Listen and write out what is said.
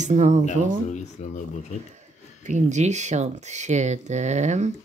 Znowu. No, z drugiej strony oboczek. 57.